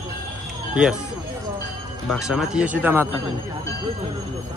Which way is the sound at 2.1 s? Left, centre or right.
Centre.